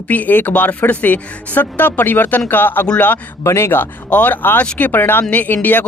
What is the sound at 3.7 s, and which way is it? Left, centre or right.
Speech, left.